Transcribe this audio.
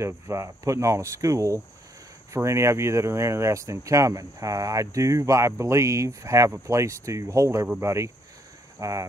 Of putting on a school for any of you that are interested in coming. I do, I believe, have a place to hold everybody.